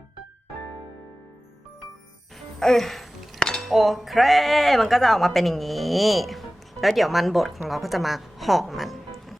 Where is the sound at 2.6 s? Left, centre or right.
Centre.